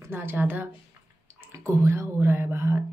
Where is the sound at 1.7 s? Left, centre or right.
Right.